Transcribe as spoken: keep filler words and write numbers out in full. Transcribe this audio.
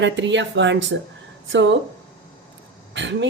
Three of wands. So. Me.